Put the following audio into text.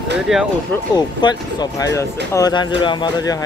10点55分，所排的是23428这间。